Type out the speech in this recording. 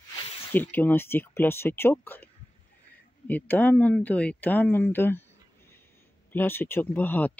Скільки у нас цих пляшечок. І там ондо, і там ондо. Пляшечок багато.